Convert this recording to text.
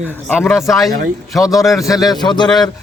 আমরা চাই সদরের ছেলে সদরের।